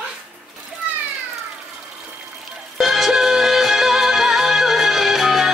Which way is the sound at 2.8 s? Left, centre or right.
Centre.